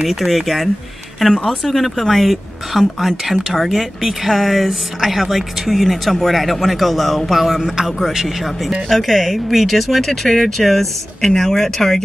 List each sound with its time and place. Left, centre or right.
0.0 s speech: centre
1.3 s speech: centre
1.6 s speech: centre
8.8 s speech: centre